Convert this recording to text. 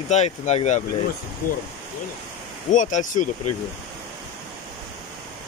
Летает иногда, блядь. Носит корм, понял? Вот отсюда прыгаю.